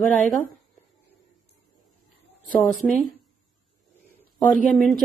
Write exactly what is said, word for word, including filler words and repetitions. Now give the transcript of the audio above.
आएगा सॉस में। और ये मिंट।